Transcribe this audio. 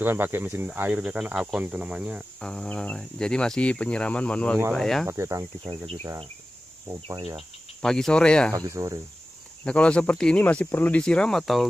Itu kan pakai mesin air, dia kan alkon itu namanya. Jadi masih penyiraman manual nih Pak ya? Pakai tangki saja kita pompa ya. Pagi sore ya? Pagi sore. Nah kalau seperti ini masih perlu disiram atau